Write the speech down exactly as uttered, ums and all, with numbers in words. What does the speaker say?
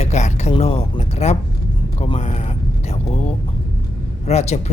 ยากาศข้างนอกนะครับ ก็มาแถว ราชพฤกษ์